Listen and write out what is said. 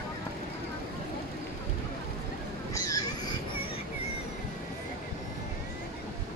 (no speech)